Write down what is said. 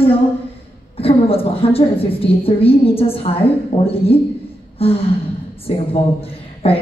Hill, I can't remember, it's about 153 meters high only. Singapore. Right.